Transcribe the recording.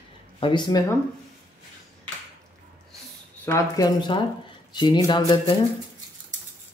अब इसमें हम स्वाद के अनुसार चीनी डाल देते हैं।